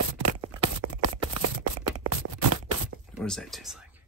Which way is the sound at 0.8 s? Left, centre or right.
Right.